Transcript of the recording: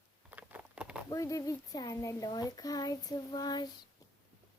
Burada bir tane LOL kartı var.